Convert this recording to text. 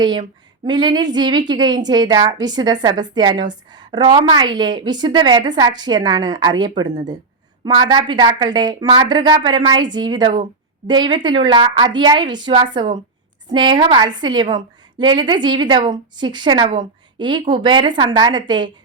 മിലനിൽ ജീവിക്കുകയും ചെയ്ത വിശുദ്ധ സെബസ്ത്യാനോസ് റോമായിലെ വിശുദ്ധ വേദസാക്ഷി എന്നാണ് അറിയപ്പെടുന്നത്. മാതാപിതാക്കളുടെ മാതൃകാപരമായ ജീവിതവും ദൈവത്തിലുള്ള അതിയായ വിശ്വാസവും സ്നേഹവാത്സല്യവും ലളിത ജീവിതവും ശിക്ഷണവും ഈ കുബേര സന്താനത്തെ